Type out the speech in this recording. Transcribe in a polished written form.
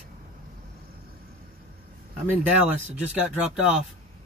I'm in Dallas. I just got dropped off.